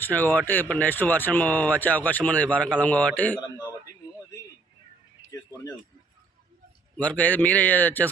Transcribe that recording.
కాబట్టి ఇప్పుడు నెక్స్ట్ వర్షం వచ్చే అవకాశం ఉంది వానాకాలం కాబట్టి. వర్షాకాలం కాబట్టి మేము అది చేసుకోవడం జరుగుతుంది. వర్క్ అయితే మీరే.